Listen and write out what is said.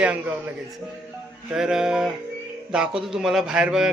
अंगावर लगेच. तर दाखवतो तुम्हाला बाहेर बघा.